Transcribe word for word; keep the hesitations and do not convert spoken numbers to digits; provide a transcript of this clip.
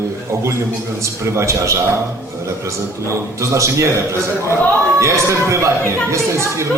Ogólnie mówiąc prywaciarza reprezentuję, to znaczy nie reprezentuję. Ja jestem prywatnie, jestem z firmy.